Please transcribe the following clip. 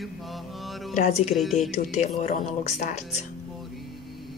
Razigraj dete u telu oronulog starca.